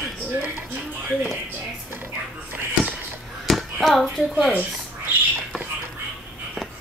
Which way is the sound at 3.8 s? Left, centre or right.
Centre.